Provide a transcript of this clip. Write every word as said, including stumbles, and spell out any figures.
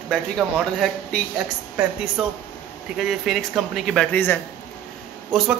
Battery का model है T x पैंतीस सौ, ठीक है। ये फिनिक्स कंपनी की बैटरीज़ हैं। उस वक्त।